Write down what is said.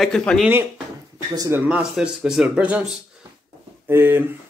Ecco i panini, questo è del Masters, questo è del Bridges. E